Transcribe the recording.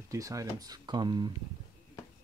These items come.